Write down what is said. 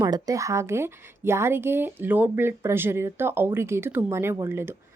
ಮಾಡುತ್ತೆ. ಹಾಗೆ ಯಾರಿಗೆ low blood pressure ಇರುತ್ತೋ ಅವರಿಗೆ ಇದು ತುಂಬಾ ಒಳ್ಳೆಯದು.